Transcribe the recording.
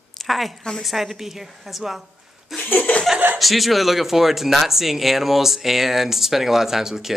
Hi, I'm excited to be here as well. She's really looking forward to not seeing animals and spending a lot of time with kids.